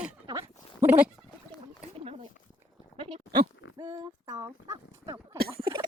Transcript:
นู่นไปนู่นเลย หนึ่ง สอง สาม อ้าว แข็งว่ะ